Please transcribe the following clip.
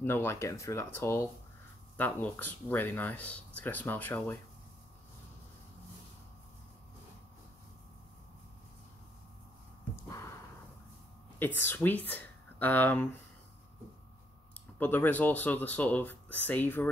No light getting through that at all. That looks really nice. Let's get a smell, shall we? It's sweet, but there is also the sort of savoury.